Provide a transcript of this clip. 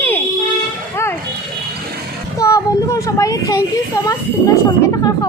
হ্যাঁ, তো বন্ধুগণ, সবাই thank you so much তোমরা সঙ্গে থাকার।